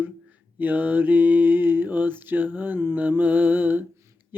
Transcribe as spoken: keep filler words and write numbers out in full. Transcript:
Yari at cehenneme.